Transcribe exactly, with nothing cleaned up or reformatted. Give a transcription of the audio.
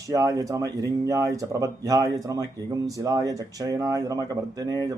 च नम इरिण्याय च प्रबध्याय च नमः किगुंशिलाय च क्षयणाय नमः कवर्दिने च।